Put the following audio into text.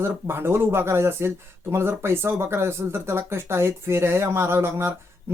जर भांडवल उभा करायचं असेल, तुम्हाला जर पैसा उभा करायचा असेल तर त्याला कष्ट आहेत, फेऱ्या माराव्या लागणार.